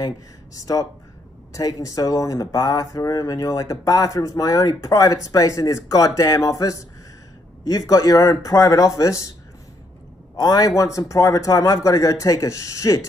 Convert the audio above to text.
Stop taking so long in the bathroom, and you're like, the bathroom's my only private space in this goddamn office. You've got your own private office. I want some private time. I've got to go take a shit.